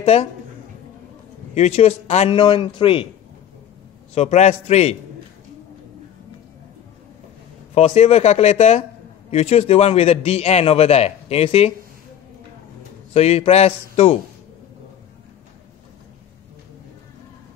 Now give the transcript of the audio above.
You choose unknown 3. So press 3. For silver calculator, you choose the one with the DN over there. Can you see? So you press 2.